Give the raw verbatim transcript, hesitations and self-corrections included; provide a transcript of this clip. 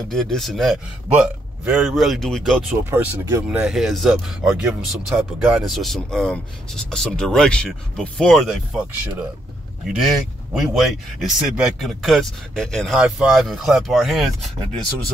Did this and that. But very rarely do we go to a person to give them that heads up or give them some type of guidance or some um some direction before they fuck shit up. You dig? We wait and sit back in the cuts and, and high five and clap our hands, and then as soon as